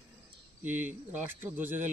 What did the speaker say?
ಈ ರಾಷ್ಟ್ರಧ್ವಜದಲ್ಲಿ.